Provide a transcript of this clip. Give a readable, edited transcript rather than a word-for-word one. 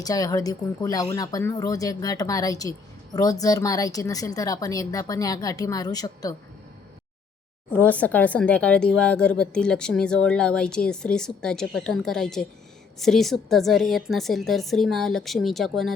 आहे. हळदी कुंकू लावून आपण रोज एक गाठ मारायची. रोज जर मारायची नसेल तर आपण एकदा पण या गाठी मारू शकतो. रोज सकाळ संध्याकाळ दिवा अगरबत्ती लक्ष्मीजवळ लावायची. श्रीसुक्ताचे पठण करायचे. श्रीसुक्त जर येत नसेल तर श्री महालक्ष्मीच्या कोणा.